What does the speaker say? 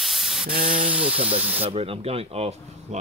And we'll come back and cover it. I'm going off